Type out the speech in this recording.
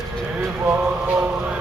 І благослови.